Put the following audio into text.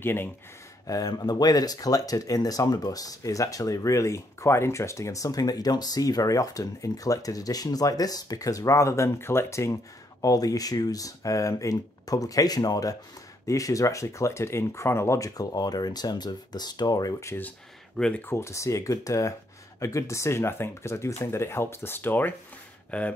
Beginning. And the way that it's collected in this omnibus is actually really quite interesting and something that you don't see very often in collected editions like this, because rather than collecting all the issues in publication order, the issues are actually collected in chronological order in terms of the story, which is really cool to see. A good decision, I think, because I do think that it helps the story.